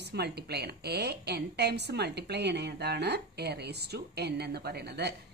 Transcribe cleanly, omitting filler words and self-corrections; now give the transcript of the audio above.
Multiply ചെയ്യണം. A N times multiply ചെയ്യണതാണ് A raise to N എന്ന് പറയുന്നത്.